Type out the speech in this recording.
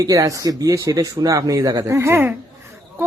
আজকে বিয়ে সেটা শুনে আপনি এই জায়গা যাচ্ছেন? হ্যাঁ।